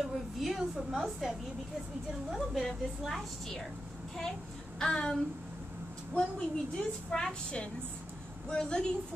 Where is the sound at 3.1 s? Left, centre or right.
Centre.